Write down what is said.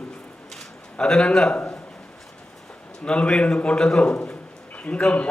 అదనంగా 48 కోట్లతో ఇంకా.